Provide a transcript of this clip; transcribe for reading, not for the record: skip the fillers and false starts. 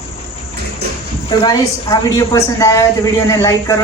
તો ગાઈસ, આ વિડીયો પસંદ આવ્યો હોય તો વિડીયોને લાઈક કરો.